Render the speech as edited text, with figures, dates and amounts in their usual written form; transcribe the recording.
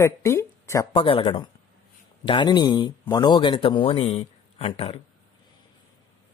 కట్టి చెప్పగలగడం, దానిని మనోగణితము అని అంటారు.